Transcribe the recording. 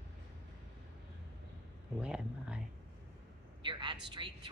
Where am I? You're at Street.